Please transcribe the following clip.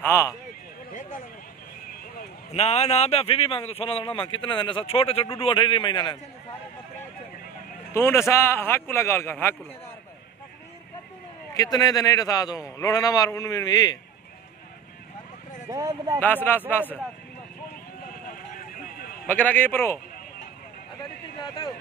ہاں۔ نہ، نہ، ٻیا 20 منگ، توں 16 نہ منگ، کتنے دے ݙسا؟ چھوٹے چھوٹے 2 2 2.5 2.5 مہینے نے۔ توں ݙسا، حق والا ڳالھ کر، حق والا۔ کتنے دے نے ݙسا توں؟ لوڑ نہ مار، 19 20۔ ݙس، ݙس، ݙس۔ ٻکرا کے پرو؟